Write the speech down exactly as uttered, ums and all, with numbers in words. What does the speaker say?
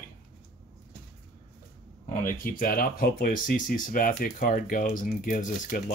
I want to keep that up. Hopefully a C C Sabathia card goes and gives us good luck.